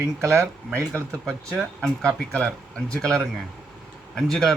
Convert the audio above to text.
Pink colour, மயில் கழுத்து பச்சை and coffee colour. அஞ்சு கலருங்க. அஞ்சு கலர்.